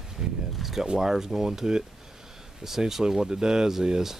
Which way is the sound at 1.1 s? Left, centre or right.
Centre.